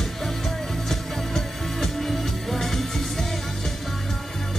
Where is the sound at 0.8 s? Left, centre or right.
Centre.